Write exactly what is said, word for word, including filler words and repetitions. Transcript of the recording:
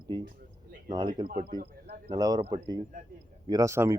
Nalikalpatti, Nelavarapatti, Veerasamy.